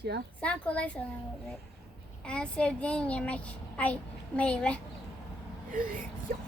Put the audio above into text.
Ya. Sen kolay sana. En sevdiğin yemek. Ay, meyve.